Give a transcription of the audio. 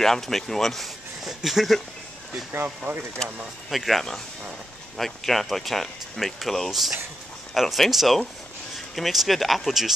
Grandma to make me one. Your grandpa or your grandma? My grandma. My grandpa can't make pillows. I don't think so. He makes good apple juice.